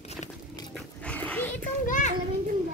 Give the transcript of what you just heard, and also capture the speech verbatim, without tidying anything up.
Itu enggak.